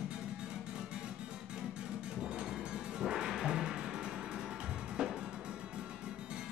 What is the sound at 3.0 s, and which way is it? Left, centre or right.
Music, centre.